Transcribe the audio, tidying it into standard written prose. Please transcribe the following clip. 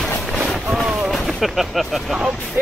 Oh. I hope you